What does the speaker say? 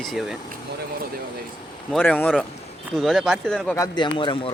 છે હવે. મોરે મોરો દેવા જાય છે. મોરે મોરો. તું જોજે પાછી તને કોક આપી દે મોરે મોરો.